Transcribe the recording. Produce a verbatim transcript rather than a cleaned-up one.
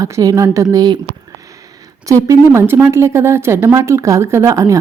అక్షయన్ అంటుంది. చెప్పింది మంచి మాటలే కదా, చెడ్డ మాటలు కాదు కదా అని.